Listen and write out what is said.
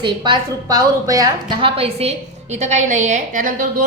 पाव रुपया 10 पैसे, इथं काही नाही आहे. त्यानंतर 2.